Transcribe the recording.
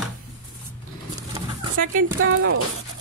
Saquen todo.